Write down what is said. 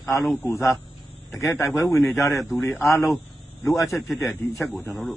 အားလုံးကိုယ်စား တကယ်တိုက်ပွဲဝင်နေကြတဲ့သူတွေအားလုံး လိုအပ်ချက်ဖြစ်တဲ့ ဒီအချက်ကို ကျွန်တော်တို့